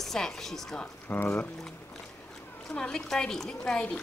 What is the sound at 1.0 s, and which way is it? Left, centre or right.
Speech, left.